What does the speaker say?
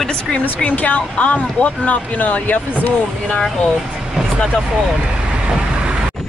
The screen can't open up, you know, you have to zoom in or out. It's not a phone.